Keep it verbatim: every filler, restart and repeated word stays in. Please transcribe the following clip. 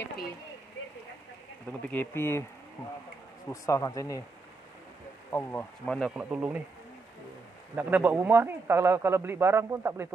Tunggu P K P susah macam ni. Allah, macam mana aku nak tolong ni? Nak kena buat rumah ni. Kalau kalau beli barang pun tak boleh.